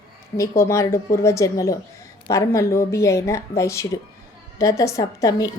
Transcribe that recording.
నీ కుమారుడు పూర్వజన్మలో పరమలోభి అయిన వైశ్యుడు. రథసప్తమి.